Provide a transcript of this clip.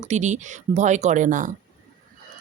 শক্তিরই ভয় করে না।